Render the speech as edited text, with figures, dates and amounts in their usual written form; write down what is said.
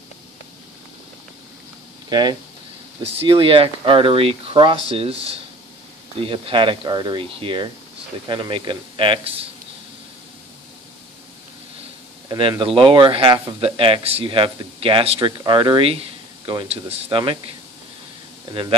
Okay, the celiac artery crosses the hepatic artery here, so they kind of make an X. And then the lower half of the X, you have the gastric artery going to the stomach. And then